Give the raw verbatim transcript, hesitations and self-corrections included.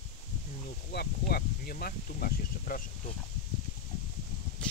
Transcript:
No chłap, chłap, nie ma? Tu masz jeszcze, proszę, tu.